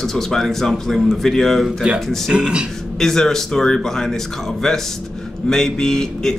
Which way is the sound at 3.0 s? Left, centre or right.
Centre.